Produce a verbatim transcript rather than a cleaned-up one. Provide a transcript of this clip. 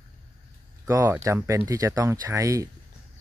ก็จำเป็นที่จะต้องใช้